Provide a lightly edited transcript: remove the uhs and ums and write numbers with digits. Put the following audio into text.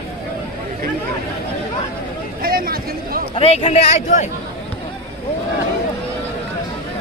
আরে এখানে আয় তুই।